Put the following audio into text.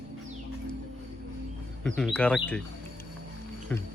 Correct.